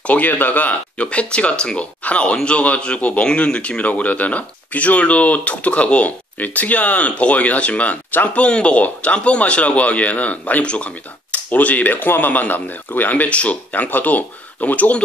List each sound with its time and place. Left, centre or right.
0.0 s speech: left
1.0 s speech: left
8.5 s speech: left